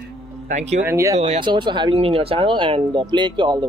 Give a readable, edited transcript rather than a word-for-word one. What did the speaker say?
Thank you. And yeah, thank you so much for having me in your channel, and play all the